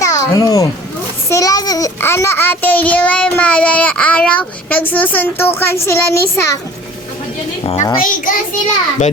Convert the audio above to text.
Ano? Sila, ano ate, di ba yung madaling araw, nagsusuntukan sila ni Sak. Ah. Nakahiga sila.